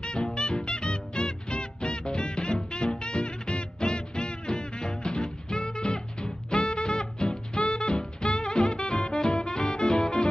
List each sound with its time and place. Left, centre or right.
0.0 s music: left